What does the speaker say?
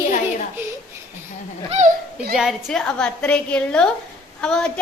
വിചാരിച്ച്. അപ്പൊ അത്രയൊക്കെ ഉള്ളൂ. അപ്പൊ.